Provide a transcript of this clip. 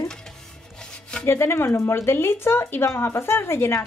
Ya tenemos los moldes listos y vamos a pasar a rellenar.